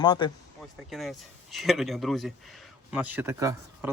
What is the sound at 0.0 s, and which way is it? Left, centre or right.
Speech, centre.